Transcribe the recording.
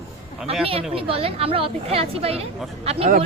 আপনি এখনই বলেন, আমরা অপেক্ষায় আছি বাইরে। আপনি।